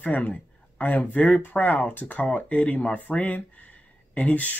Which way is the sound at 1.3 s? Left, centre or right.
Left.